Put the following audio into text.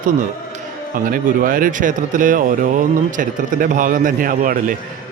എത്തുന്നത്. അങ്ങനെ ഗുരുവായൂർ ക്ഷേത്രത്തിൽ ഓരോന്നും ചരിത്രത്തിന്റെ ഭാഗം തന്നെയാവുകയാണല്ലേ.